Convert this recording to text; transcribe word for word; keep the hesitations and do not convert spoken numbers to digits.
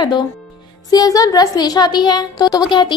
दो। Sales girl dress ले जाती है तो, तो वो कहती।